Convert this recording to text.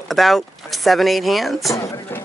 About 7-8 hands.